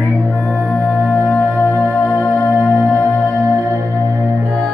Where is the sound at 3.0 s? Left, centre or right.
Left.